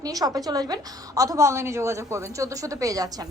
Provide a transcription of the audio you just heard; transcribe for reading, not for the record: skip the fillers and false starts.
নিয়ে শপে চলে আসবেন অথবা অনলাইনে যোগাযোগ করবেন। 1400-তে পেয়ে যাচ্ছেন।